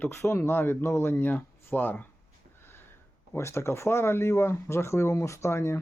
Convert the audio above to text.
Туксон на відновлення фар. Ось така фара ліва в жахливому стані.